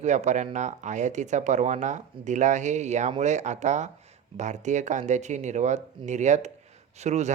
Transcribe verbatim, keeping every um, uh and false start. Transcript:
व्यापाऱ्यांना आयातीचा परवाना दिला आहे. यामुळे आता भारतीय कांद्याची निर्वात निर्यात सुरू झाली.